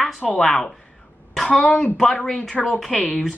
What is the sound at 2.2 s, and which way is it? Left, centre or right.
Speech, centre.